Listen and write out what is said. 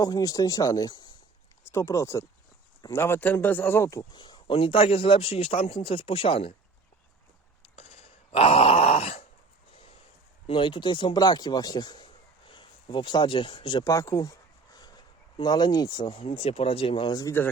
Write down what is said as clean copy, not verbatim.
Niż ten siany. 100%. Nawet ten bez azotu. On i tak jest lepszy niż tamten, co jest posiany. Aaaa! No i tutaj są braki właśnie w obsadzie rzepaku. No ale nic, no, nic nie poradzimy, ale widać,